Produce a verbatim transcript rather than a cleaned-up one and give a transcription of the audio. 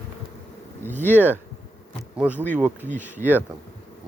Є, можливо, кліщ є там.